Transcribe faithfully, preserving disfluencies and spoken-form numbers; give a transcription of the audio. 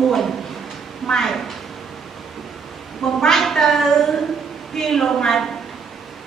បួនម៉ែត្រ បំបែកទៅគីឡូម៉ែត្រ។